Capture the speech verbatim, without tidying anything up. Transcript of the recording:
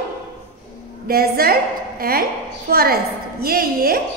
Desert and forest, ये ये।